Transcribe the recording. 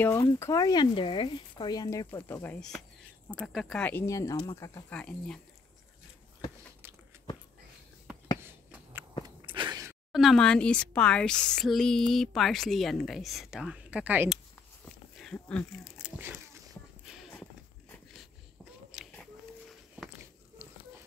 Yung coriander. Coriander po to guys. Makakakain yan, oh. Makakakain yan. Ito naman is parsley. Parsley yan guys. Ito. Kakain.